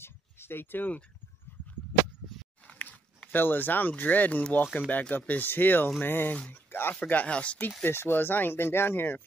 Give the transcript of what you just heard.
Stay tuned. Fellas, I'm dreading walking back up this hill, man. I forgot how steep this was. I ain't been down here in a